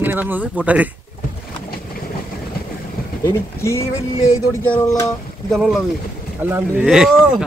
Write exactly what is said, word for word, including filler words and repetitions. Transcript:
എങ്ങനെ തന്നത് പോട്ടെ. എനിക്ക് വലിയ ഇതോടിക്കാനുള്ള ഇതാണുള്ളത്, അല്ലാണ്ട്.